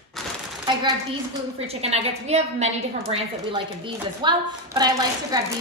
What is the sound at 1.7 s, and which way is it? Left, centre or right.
A woman's voice, centre.